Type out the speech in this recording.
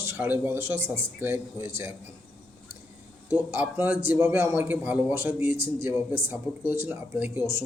1250 subscribe হয়েছে এখন। তো আপনারা যেভাবে আমাকে ভালোবাসা দিয়েছেন, যেভাবে সাপোর্ট করেছেন, আপনাদেরকে অসংখ্য।